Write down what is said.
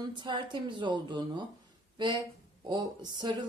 Tertemiz olduğunu ve o sarı.